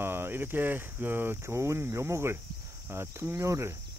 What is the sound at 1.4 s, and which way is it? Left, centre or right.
Speech, right.